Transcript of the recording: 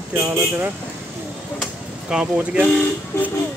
क्या हाल है तेरा? कहाँ पहुँच गया?